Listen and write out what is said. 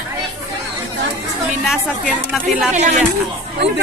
Minasakir na tilapia.